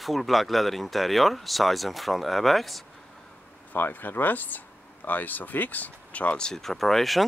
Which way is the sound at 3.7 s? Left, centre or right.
Left.